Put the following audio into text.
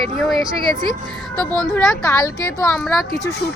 Ready হয়ে এসে গেছি। তো বন্ধুরা, কালকে তো আমরা কিছু শ্যুট